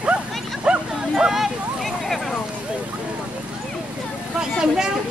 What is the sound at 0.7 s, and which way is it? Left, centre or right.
Bow-wow, centre.